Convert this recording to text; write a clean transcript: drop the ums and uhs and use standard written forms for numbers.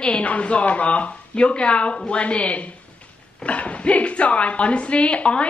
In on Zara. Your girl went in. Big time. Honestly, I